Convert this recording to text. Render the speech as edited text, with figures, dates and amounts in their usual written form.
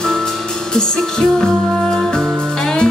Secure.